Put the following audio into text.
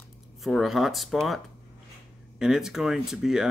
for a hotspot, and it's going to be